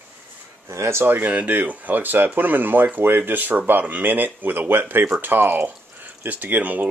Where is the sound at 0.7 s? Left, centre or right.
Right.